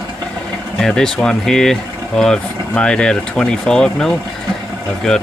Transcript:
Now this one here I've made out of 25mm. I've got